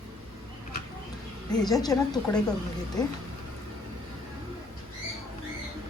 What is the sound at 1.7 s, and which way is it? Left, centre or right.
Speech, centre.